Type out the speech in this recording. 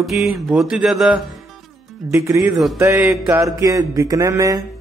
कि बहुत ही ज़्यादा डिक्रीज होता है एक कार के बिकने में।